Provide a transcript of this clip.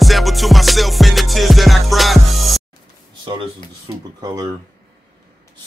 Example to myself and the tears that I cried. So this is the Supacolor.